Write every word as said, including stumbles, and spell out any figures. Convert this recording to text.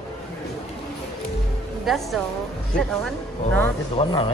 That's the, is that the one? No? Oh, this the one lah.